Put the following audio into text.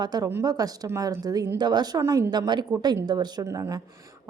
பார்த்தா ரொம்ப கஷ்டமாக இருந்தது. இந்த வருஷம் ஆனால் இந்த மாதிரி கூட்டம் இந்த வருஷம் தாங்க.